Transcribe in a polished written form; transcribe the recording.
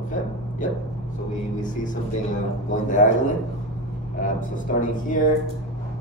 Okay, yep. So we see something going diagonally. So starting here.